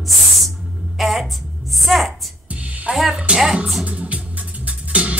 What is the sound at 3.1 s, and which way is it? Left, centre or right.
Speech, right.